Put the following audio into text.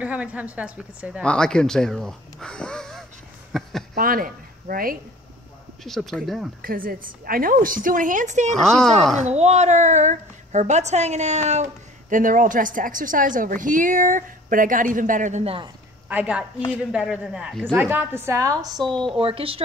How many times fast we could say that? I couldn't say it at all. Bonnet, right? She's upside down. Because it's, I know, she's doing a handstand. She's diving in the water. Her butt's hanging out. Then they're all dressed to exercise over here. But I got even better than that. I got even better than that. Because I got the Salsoul Orchestra.